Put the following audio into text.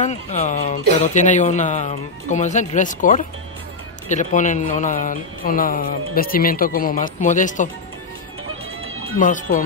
Pero tiene ahí una, ¿cómo es? Dress code, que le ponen una vestimenta como más modesto, más formal.